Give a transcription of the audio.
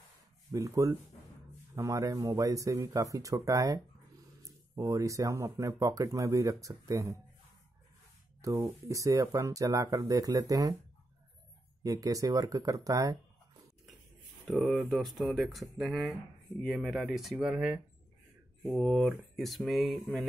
बिल्कुल हमारे मोबाइल से भी काफ़ी छोटा है और इसे हम अपने पॉकेट में भी रख सकते हैं। तो इसे अपन चला कर देख लेते हैं ये कैसे वर्क करता है। तो दोस्तों देख सकते हैं ये मेरा रिसीवर है और इसमें मैंने।